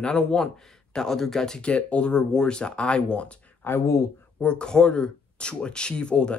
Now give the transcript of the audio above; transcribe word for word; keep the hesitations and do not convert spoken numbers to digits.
And I don't want that other guy to get all the rewards that I want. I will work harder to achieve all that.